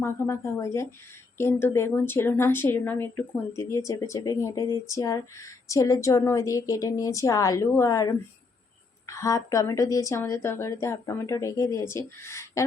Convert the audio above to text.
মাখা মাখা হয়ে যায়। কিন্তু বেগুন ছিল না, সেই জন্য আমি একটু খুন্তি দিয়ে চেপে চেপে ঘেঁটে দিচ্ছি। আর ছেলের জন্য ওইদিকে কেটে নিয়েছি আলু আর হাফ টমেটো দিয়েছি আমাদের তরকারিতে, হাফ টমেটো রেখে দিয়েছি। কেন?